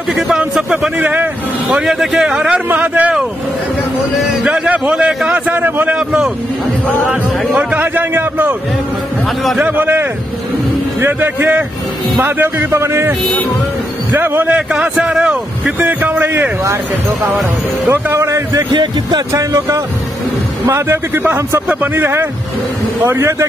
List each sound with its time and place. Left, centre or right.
0.4 s a man's voice: centre
1.8 s a man's voice: centre
2.7 s a man's voice: right
4.5 s a man's voice: centre
5.9 s a man's voice: centre
7.1 s a man's voice: centre
9.6 s a man's voice: right
14.1 s a man's voice: right
14.7 s a man's voice: centre; by 16.4 s right
18.2 s speech: right
18.7 s speech: right
20.6 s speech: right